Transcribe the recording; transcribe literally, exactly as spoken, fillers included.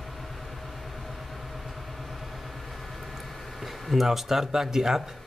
Now start back the app.